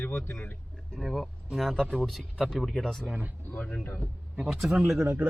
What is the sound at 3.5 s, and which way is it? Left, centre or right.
Speech, left.